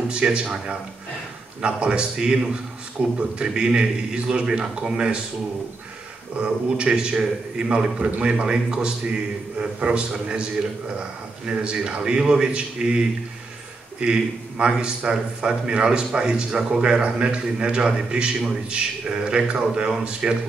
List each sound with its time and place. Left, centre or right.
0.1 s a man's voice: right
6.4 s a man's voice: right
11.4 s a man's voice: right